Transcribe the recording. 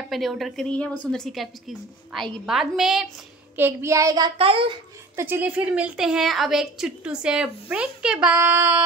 मैंने ऑर्डर करी है, वो सुंदर सी कैप इसकी आएगी बाद में, केक भी आएगा कल। तो चलिए फिर मिलते हैं अब एक चुट्टू से ब्रेक के बाद।